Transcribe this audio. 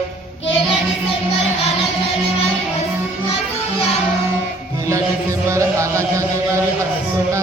गेला डिसेंबर आला जानेवारी, हसू नाचूया हो. गेला डिसेंबर आला जानेवारी, हसू.